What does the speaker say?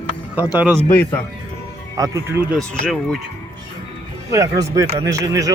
Хата розбита, а тут люди живуть. Ну як розбита, не.